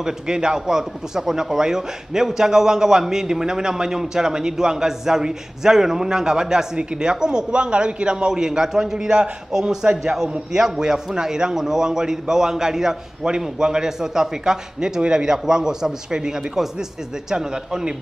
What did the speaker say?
Tugenda okuba tukutuusako olunaku olwaliro, naye bukyanga bubanga bwa mindi mwena mwena mumanyi omukyala amanyiddwa nga Zari. Zari ono munnange abadde asirikidde, yakoma okuba nga alabikira mu mawulire ng'atwanjulira omusajja omupya gwe yafuna, era ngono bawangalira wali mu ggwanga lya South Africa. Naye teweerabira kubanga osubscribinga, because this is the channel that only.